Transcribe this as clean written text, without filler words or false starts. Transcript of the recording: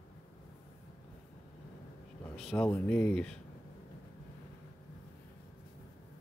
Start selling these.